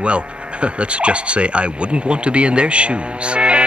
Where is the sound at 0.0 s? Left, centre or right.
Right.